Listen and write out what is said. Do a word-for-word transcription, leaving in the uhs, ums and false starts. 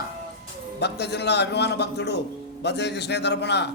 భక్తజనుల అభిమాన భక్తుడు బజ్జయ కృష్ణయ్య తరపున.